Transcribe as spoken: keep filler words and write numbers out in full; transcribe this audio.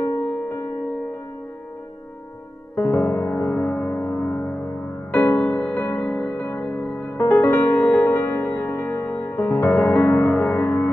(no speech)